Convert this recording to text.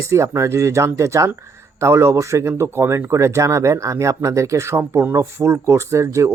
আপনারা যদি জানতে চান তাহলে অবশ্যই কিন্তু কমেন্ট করে জানাবেন। আমি আপনাদেরকে সম্পূর্ণ ফুল কোর্সের যে